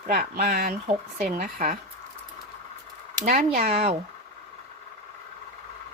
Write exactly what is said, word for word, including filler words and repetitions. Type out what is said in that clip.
ประมาณหกเซนนะคะ ด้านยาว